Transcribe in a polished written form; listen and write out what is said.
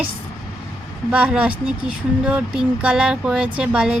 বাহ, রশনি কি সুন্দর পিঙ্ক কালার করেছে বালের।